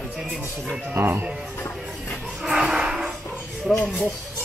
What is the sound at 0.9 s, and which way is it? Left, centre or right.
Speech, right.